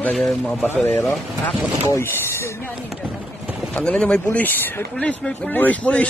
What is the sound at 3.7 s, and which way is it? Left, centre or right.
Speech, centre.